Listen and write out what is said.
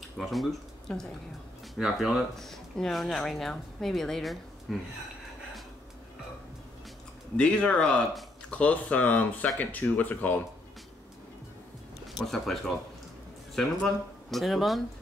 You want some, Goose? No, thank you. You're not feeling it? No, not right now. Maybe later. These are close second to, what's it called? What's that place called? Cinnabon? Cinnabon?